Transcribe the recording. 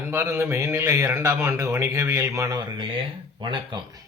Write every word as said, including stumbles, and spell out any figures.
அன்பார்ந்த மேல்நிலை இரண்டாம் ஆண்டு வணிகவியல் மாணவர்களே, வணக்கம்.